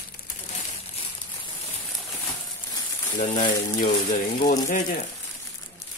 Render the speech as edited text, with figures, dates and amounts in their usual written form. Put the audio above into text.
Lần này nhiều giày đánh gôn thế chứ.